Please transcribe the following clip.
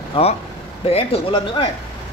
Đó, để em thử một lần nữa này.